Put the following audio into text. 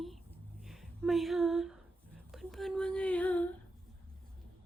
ไหมฮะ เพื่อนๆว่าไงฮะ?